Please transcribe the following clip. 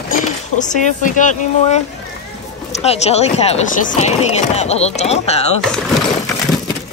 We'll see if we got any more. Oh, Jellycat was just hiding in that little dollhouse.